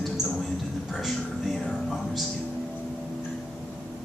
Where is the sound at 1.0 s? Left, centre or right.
Centre.